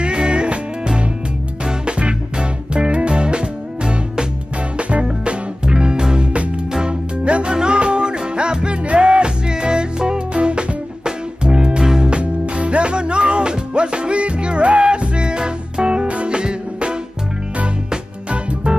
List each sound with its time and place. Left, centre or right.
0.0 s music: right
4.7 s music: right
18.3 s music: right